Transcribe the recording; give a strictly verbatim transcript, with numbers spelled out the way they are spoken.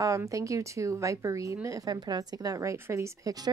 Um, thank you to Viperine, if I'm pronouncing that right, for these pictures.